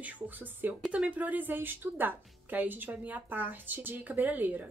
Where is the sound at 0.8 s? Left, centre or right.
Centre.